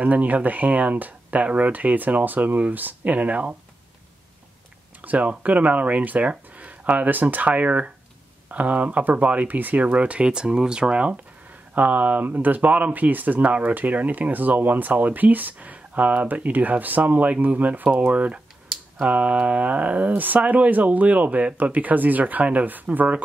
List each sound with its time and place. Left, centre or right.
0.0 s speech: right
5.0 s speech: right